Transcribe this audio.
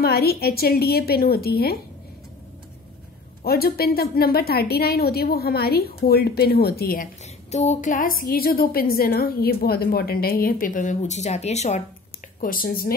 हमारी HLDA pin होती है और जो पिन नंबर 39 होती है वो हमारी होल्ड पिन होती है। तो क्लास ये जो दो पिन है ना ये बहुत इंपॉर्टेंट है, ये पेपर में पूछी जाती है शॉर्ट क्वेश्चंस में।